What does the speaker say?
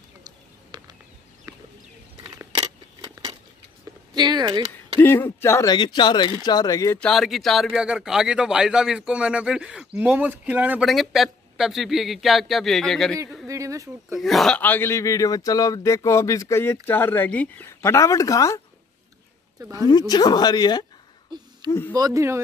तीन रह गई। तीन चार रहेगी, चार रहेगी, चार रहेगी। ये चार की चार भी अगर खा गई तो भाई साहब इसको मैंने फिर मोमोज खिलाने पड़ेंगे। पेप्सी पिएगी, क्या क्या पिएगी अगर वीडियो में शूट कर अगली वीडियो में। चलो अब देखो, अब इसका ये चार रहेगी, फटाफट खा। नीचे मारी है। बहुत दिनों में।